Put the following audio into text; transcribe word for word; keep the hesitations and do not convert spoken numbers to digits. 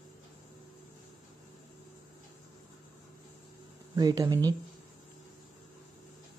Wait a minute.